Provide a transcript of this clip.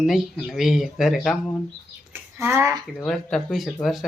નહીં અને વે ઘરે કામ. હા. કીધું વરસાદ પૂછ્યું તો વરસાદ.